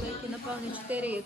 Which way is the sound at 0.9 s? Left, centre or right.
Centre.